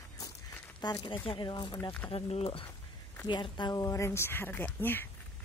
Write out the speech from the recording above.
Ntar kita cari ruang pendaftaran dulu biar tahu range harganya.